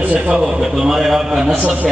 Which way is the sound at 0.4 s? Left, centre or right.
Centre.